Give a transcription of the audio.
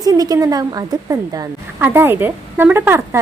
ചിന്തിക്കുന്നുണ്ടാവും അതിപ്പോൾ എന്താന്ന്. അതായത് നമ്മുടെ ഭർത്താവ്.